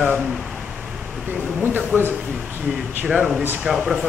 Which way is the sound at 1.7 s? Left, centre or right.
Right.